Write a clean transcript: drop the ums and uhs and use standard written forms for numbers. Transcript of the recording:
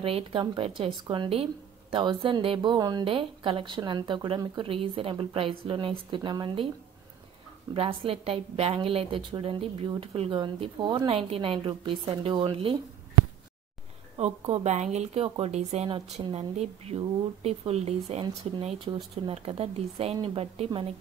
Rate compare చేసుకోండి. 1000 above ఉండే collection అంతా కూడా మీకు రీజనబుల్ ప్రైస్లోనే ఇస్తున్నామండి. Bracelet type bangle అయితే చూడండి, బ్యూటిఫుల్గా ఉంది. 499 రూపీస్ అండి ఓన్లీ. ఒక్కో బ్యాంగిల్కి ఒక్కో డిజైన్ వచ్చిందండి. బ్యూటిఫుల్ డిజైన్స్ ఉన్నాయి, చూస్తున్నారు కదా. డిజైన్ని బట్టి మనకి.